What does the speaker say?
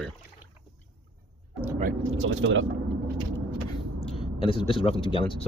All right, so let's fill it up. And this is roughly 2 gallons. So.